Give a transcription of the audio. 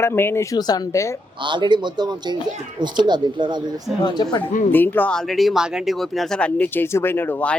Main issues అంటే already మొత్తం వస్తుంది దీంట్లో నాకు తెలుసు. చెప్పండి. దీంట్లో ఆల్రెడీ మాగంటి గోపినాథ్ సార్ అన్ని చేసిపోయినాడు.